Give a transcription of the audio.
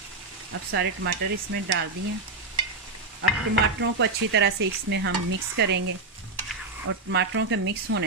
अब सारे टमाटर इसमें डाल दिए। अब टमाटरों को अच्छी तरह से इसमें हम मिक्स करेंगे और टमाटरों के मिक्स होने।